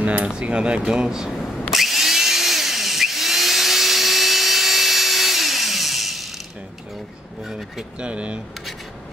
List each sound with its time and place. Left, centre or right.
0.0 s speech: right
1.7 s drill: centre
7.4 s speech: centre
8.0 s speech: right